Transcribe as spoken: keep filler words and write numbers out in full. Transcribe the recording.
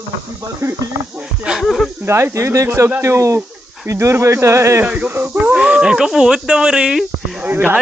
Guys, ये देख सकते हो, इधर बैठा है. हेका पोवत ना मरे.